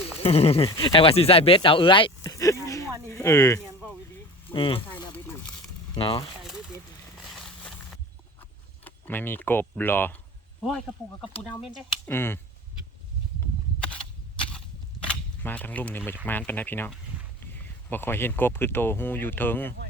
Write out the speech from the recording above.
ให้ว่าสิใส่เบ็ดเอาเอื้อย เออ เนาะ ไม่มีกบเหรอ โอ้ย กะปูกับกะปูเน่าเหม็นเด้ มาทางลุ่มนี่บ่อยากมานปานใดพี่น้อง บ่ค่อยเห็นกบคือโตฮูอยู่เทิง